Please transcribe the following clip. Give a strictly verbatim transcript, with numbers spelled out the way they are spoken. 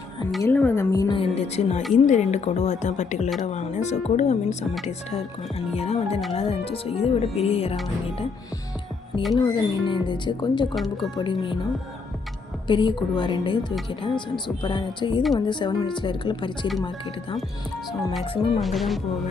And எல்லா வகை மீனும் இருந்துச்சு. நான் இந்த ரெண்டு கொடுவா தான் பர்டிகுலராக வாங்கினேன். ஸோ கொடுவா மீன் செம்ம டேஸ்ட்டாக இருக்கும். அண்ட் இறா வந்து நல்லா தான் இருந்துச்சு. ஸோ இதை விட பெரிய இறா வாங்கிட்டேன். அண்ட் எல்லா வகை மீனும் இருந்துச்சு. கொஞ்சம் குழம்புக்கு பொடி மீனும் பெரிய கொடுவா ரெண்டையும் தூக்கிட்டேன். ஸோ சூப்பராக இருந்துச்சு. இது வந்து செவன் மினிட்ஸில் இருக்கிற பரிச்சேரி மார்க்கெட்டு தான். ஸோ மேக்ஸிமம் அங்கே தான் போவேன்.